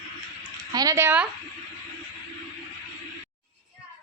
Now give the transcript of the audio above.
आहे ना देवा?